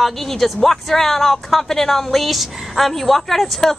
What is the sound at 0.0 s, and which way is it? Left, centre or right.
A woman's voice, centre.